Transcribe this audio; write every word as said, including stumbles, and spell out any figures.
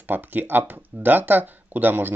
Папке AppData, куда можно.